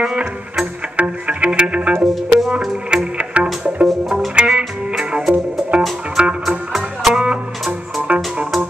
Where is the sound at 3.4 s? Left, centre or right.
Right.